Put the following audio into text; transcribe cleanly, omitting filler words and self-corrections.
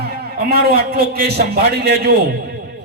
અમારો આટલો કેસ સંભાળી લેજો.